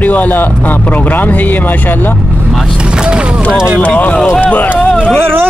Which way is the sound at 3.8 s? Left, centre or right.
Left.